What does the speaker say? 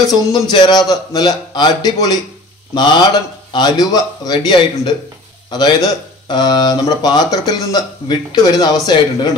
ഒന്നും ചേരാത്ത നല്ല അടിപൊളി നാടൻ ഹലുവ റെഡി ആയിട്ടുണ്ട്. അതായത് നമ്മുടെ പാത്രത്തിൽ നിന്ന് വിട്ടു വരുന്ന അവസ്ഥയായിട്ടുണ്ട് കണ്ടോ.